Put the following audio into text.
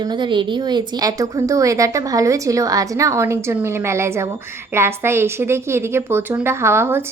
জন্য তো রেডি হয়েছি। এতক্ষণ তো ওয়েদারটা ভালোই ছিল, আজ না অনেকজন মিলে মেলায় যাব। রাস্তায় এসে দেখি এদিকে প্রচণ্ড হাওয়া হচ্ছে।